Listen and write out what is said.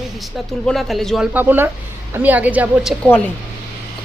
আমি বিছনা তুলবো না, তাহলে জল পাবো না। আমি আগে যাবো হচ্ছে কলে।